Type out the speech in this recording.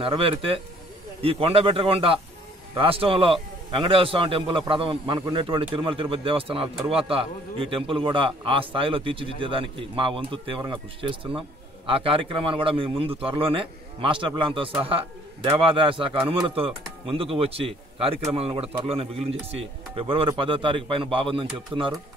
నెరవేరితే ఈ కొండబిట్రగుంట రాష్ట్రంలో వెంకటేశ్వర స్వామి టెంపుల్ ప్రథమ మనకున్నటువంటి తిరుమల తిరుపతి దేవస్థానాల తరువాత ఈ టెంపుల్ కూడా ఆ స్థాయిలో తీర్చిదిద్దేదానికి మా వంతు తీవ్రంగా కృషి చేస్తున్నాం. ఆ కార్యక్రమాన్ని కూడా మేము ముందు త్వరలోనే మాస్టర్ ప్లాన్తో సహా దేవాదాయ శాఖ అనుమతులతో ముందుకు వచ్చి కార్యక్రమాలను కూడా త్వరలోనే మిగిలిన చేసి ఫిబ్రవరి 10వ తారీఖు పైన బాగుందని చెప్తున్నారు.